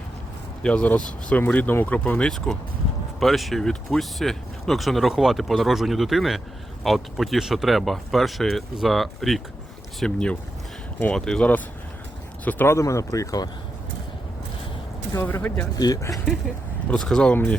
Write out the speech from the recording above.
Я зараз в своєму рідному Кропивницьку, в першій відпустці, ну, якщо не рахувати по народженню дитини, а от по ті, що треба, перший за рік 7 днів. От, і зараз сестра до мене приїхала. Доброго дня. І розказала мені,